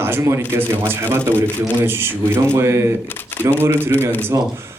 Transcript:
아주머니께서 영화 잘 봤다고 이렇게 응원해 주시고 이런 거를 들으면서.